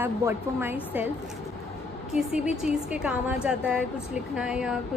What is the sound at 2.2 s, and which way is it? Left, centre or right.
A woman's voice, centre.